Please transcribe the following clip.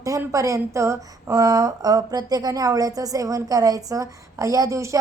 मोठ्यांपर्यंत प्रत्येकाने आवळ्याचं सेवन करायचं. या दिवशी.